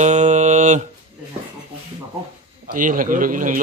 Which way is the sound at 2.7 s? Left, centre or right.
Right.